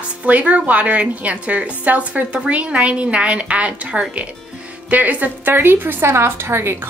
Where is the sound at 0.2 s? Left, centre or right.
Right.